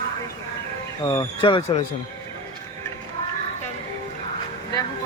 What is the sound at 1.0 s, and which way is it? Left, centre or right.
Speech, centre.